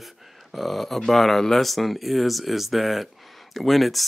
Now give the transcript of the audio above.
About our lesson is that when it's